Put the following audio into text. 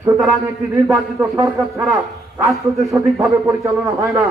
সুতরাং একটি নির্বাচিত সরকার ছাড়া রাষ্ট্র যে সঠিকভাবে পরিচালনা হয় না।